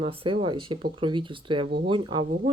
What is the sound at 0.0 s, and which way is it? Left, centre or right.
Speech, right.